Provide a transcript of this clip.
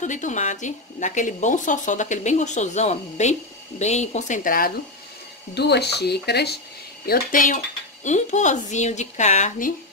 De tomate, daquele bom sossó, daquele bem gostosão, ó, bem, bem concentrado, 2 xícaras. Eu tenho um pozinho de carne.